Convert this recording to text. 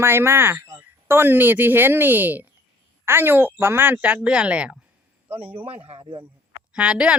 ใหม่มา ครับ ต้นนี่ที่เห็นนี่ อายุประมาณจักเดือนแล้ว ตอนนี้อยู่ประมาณ 5 เดือนครับ 5 เดือน